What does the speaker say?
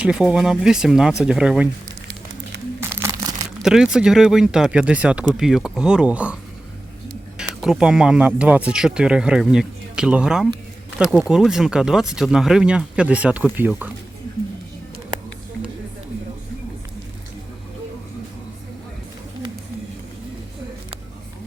Шліфована 18 гривень. 30 гривень та 50 копійок горох. Крупа манна 24 гривні кілограм та кукурудзинка 21 гривня 50 копійок.